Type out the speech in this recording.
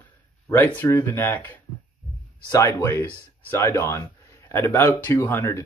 Right through the neck, sideways, side on, at about 200 to